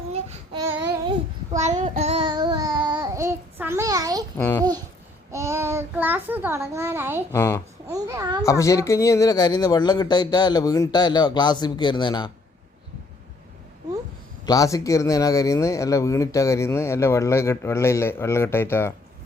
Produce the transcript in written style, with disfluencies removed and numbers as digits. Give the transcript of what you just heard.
സമയായി, ക്ലാസ് തുടങ്ങാനായി. എന്ത്? അപ്പൊ ശരിക്കും നീ എന്തിനാ കരയുന്നത്? വെള്ളം കിട്ടായിട്ടാ, അല്ല വീണിട്ടാ, അല്ല ക്ലാസ്സിൽ കയറുന്നേനാ? ക്ലാസ്സിൽ കയറുന്നേനാ കരയുന്നത്, അല്ല വീണിട്ടാ കരയുന്നത്, അല്ല വെള്ളമില്ല, വെള്ളം കിട്ടായിട്ടാ?